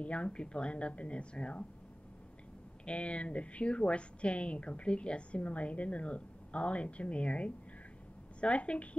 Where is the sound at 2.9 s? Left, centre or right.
Left.